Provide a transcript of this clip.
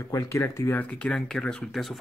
Cualquier actividad que quieran que resulte a su